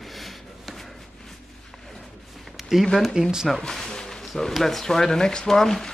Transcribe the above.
Even in snow. So let's try the next one.